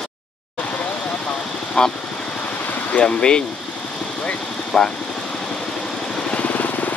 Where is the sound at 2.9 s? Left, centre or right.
Left.